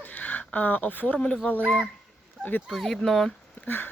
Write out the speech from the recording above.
Оформлювали відповідно.